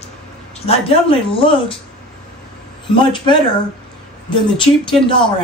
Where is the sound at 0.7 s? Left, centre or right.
Centre.